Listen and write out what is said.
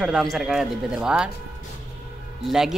धाम सरकार का दिव्य दरबार लगे।